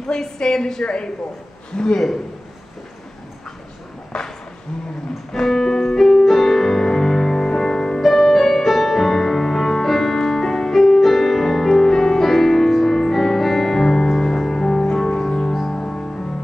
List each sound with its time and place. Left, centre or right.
0.0 s a woman's voice: centre
5.3 s music: centre
6.0 s music: centre
8.0 s music: centre